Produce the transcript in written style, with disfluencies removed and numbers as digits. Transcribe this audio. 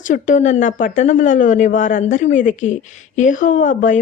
చుట్టూనున్న పట్టణములలోని వారందరి మీదకి యెహోవా భయం.